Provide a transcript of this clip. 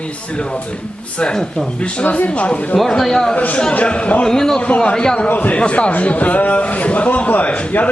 Сільради. Все. Більше нас нічого не Можна я минутку уваги, я розкажу. Микола Миколаївич, я